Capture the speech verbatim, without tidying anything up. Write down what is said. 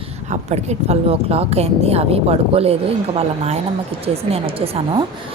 అప్పటికే ట్వెల్వ్ ఓ క్లాక్ అయింది. అవి పడుకోలేదు. ఇంకా వాళ్ళ నాయనమ్మకి ఇచ్చేసి నేను వచ్చేసాను.